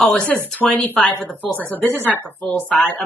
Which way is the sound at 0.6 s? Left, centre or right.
Left.